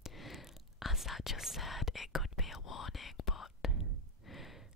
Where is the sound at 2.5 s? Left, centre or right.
Left.